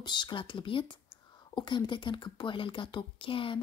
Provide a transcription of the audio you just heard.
بالشكلاط الأبيض وكنبدا كنكبو على الكاطو كامل.